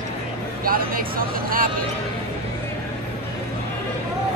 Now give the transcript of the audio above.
Gotta make something happen.